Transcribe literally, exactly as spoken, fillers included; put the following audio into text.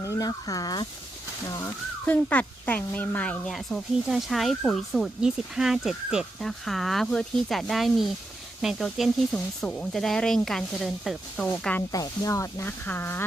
นี้นะคะ เนาะเพิ่งตัดแต่งใหม่ๆเนี่ยโซพีจะใช้ปุ๋ยสูตร ยี่สิบห้า เจ็ดเจ็ด นะคะ เพื่อที่จะได้มีไนโตรเจนที่สูงๆ จะได้เร่งการเจริญเติบโตการแตกยอดนะคะ